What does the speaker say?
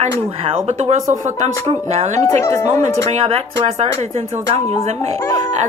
I knew how, but the world's so fucked, I'm screwed now. Let me take this moment to bring y'all back to where I started 10 toes down using me.